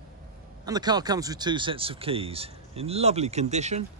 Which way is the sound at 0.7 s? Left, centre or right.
Centre.